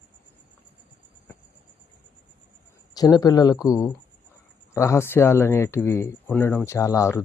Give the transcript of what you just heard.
చిన్నపిల్లలకు రహస్యాలు అనేటివి ఉండడం చాలా అరుదు.